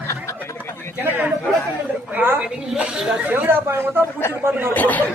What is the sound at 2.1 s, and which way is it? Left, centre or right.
Speech, right.